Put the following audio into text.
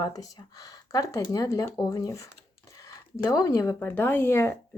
Карта дня для овнів. Для овнів випадає.